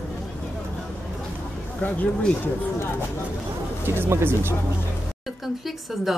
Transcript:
Как же выйти отсюда? Через магазинчик. Этот конфликт создал.